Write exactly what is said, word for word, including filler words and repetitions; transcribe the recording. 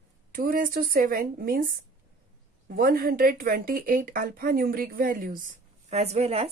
two raised to seven means one hundred twenty-eight alphanumeric values as well as.